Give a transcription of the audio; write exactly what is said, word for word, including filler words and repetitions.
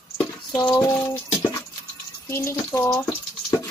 So, feeling ko,